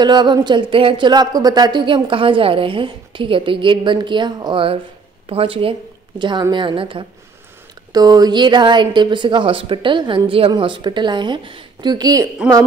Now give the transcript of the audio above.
चलो अब हम चलते हैं। चलो आपको बताती हूँ कि हम कहाँ जा रहे हैं, ठीक है। तो ये गेट बंद किया और पहुँच गए जहाँ हमें आना था। तो ये रहा एनटीपीसी का हॉस्पिटल। हाँ जी, हम हॉस्पिटल आए हैं क्योंकि मामू।